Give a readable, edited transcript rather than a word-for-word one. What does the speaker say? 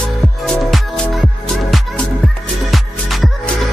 (no speech)